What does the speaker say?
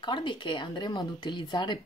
Ricordi che andremo ad utilizzare.